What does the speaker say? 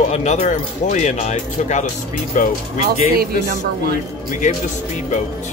Another employee and I took out a speedboat. I'll save you number one. We gave the speedboat.